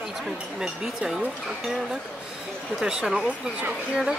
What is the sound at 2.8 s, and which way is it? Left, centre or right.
Speech, centre.